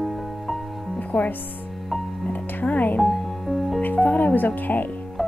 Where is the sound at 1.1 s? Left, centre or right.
Left.